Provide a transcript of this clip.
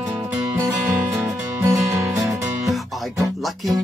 I got lucky.